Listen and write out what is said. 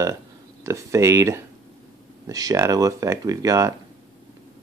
The fade, the shadow effect we've got.